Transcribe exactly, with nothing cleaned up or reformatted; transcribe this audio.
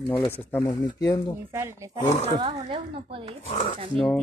No les estamos mintiendo. Y sale, le sale el trabajo lejos, no puede ir porque también No.